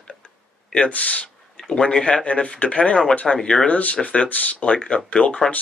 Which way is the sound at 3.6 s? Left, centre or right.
Left.